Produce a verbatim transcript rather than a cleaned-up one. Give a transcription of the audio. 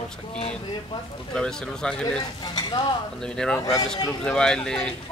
Aquí en, otra vez en Los Ángeles, donde vinieron grandes clubes de baile.